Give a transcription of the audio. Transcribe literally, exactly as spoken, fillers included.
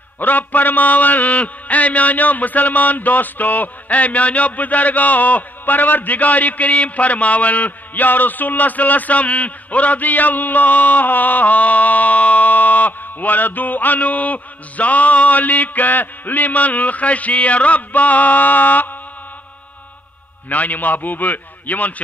رب فرماون اے میانیو مسلمان دوستو، اے میانیو بزرگو، پروردگار کریم فرماون یا رسول اللہ صلی اللہ علیہ وسلم رضی اللہ ورضوا عنہ ذالک لمن خشی ربا۔ میانہ محبوب یمن۔